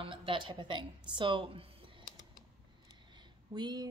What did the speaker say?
That type of thing. So we